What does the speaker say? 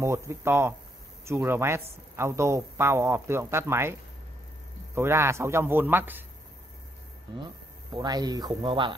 1 Victor True RMS Auto Power Off, tự động tắt máy, tối đa 600V max. Bộ này khủng các bạn ạ.